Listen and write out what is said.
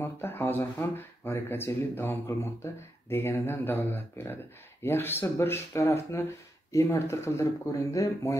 Hozir ham varikotseli davom qilmoqda deganidan dalolat beradi. Yaxshisi bir shu tarafni MRT qildirib ko'ringda.